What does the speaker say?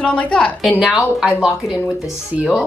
It on like that. And now I lock it in with the seal.